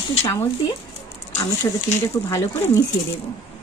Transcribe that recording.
একটু চামচ দিয়ে আমের সাথে চিনিটা খুব ভালো করে মিশিয়ে দেব।